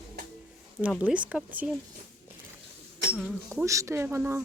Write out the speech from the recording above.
На блискавці. Коштує вона.